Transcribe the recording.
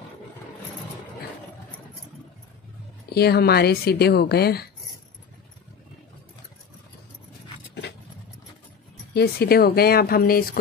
ये हमारे सीधे हो गए हैं, ये सीधे हो गए हैं। अब हमने इसको